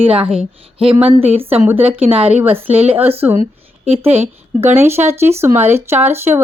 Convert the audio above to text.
आहे. हे मंदिर समुद्रकिनारी वसलेले असून इथे गणेशाची सुमारे 400.